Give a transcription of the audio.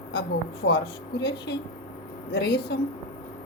Або фарш курячий з рисом.